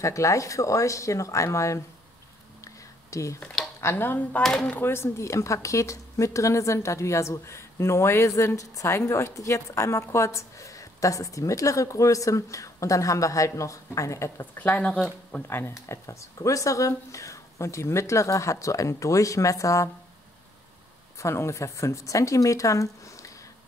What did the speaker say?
Vergleich für euch hier noch einmal die anderen beiden Größen, die im Paket mit drin sind. Da die ja so neu sind, zeigen wir euch die jetzt einmal kurz. Das ist die mittlere Größe und dann haben wir halt noch eine etwas kleinere und eine etwas größere. Und die mittlere hat so einen Durchmesser von ungefähr 5 Zentimetern.